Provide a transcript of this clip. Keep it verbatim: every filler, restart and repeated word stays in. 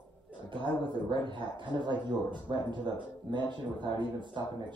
A guy with a red hat, kind of like yours, went into the mansion without even stopping to